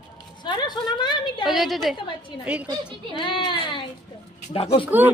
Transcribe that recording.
সরো সোনা মা, আমি ওই যে, করতে পারছি না। রিল করছি। হ্যাঁ, এই তো। ডাকো।